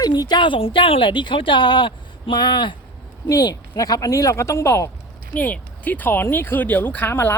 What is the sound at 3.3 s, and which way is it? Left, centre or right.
Speech, left.